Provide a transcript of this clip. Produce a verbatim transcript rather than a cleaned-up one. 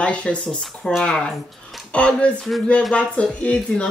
Like, share, subscribe. Always remember to eat in.